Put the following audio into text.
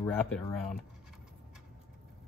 Wrap it around.